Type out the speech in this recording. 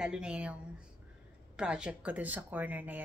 Lalo na yung project ko dun sa corner na yan.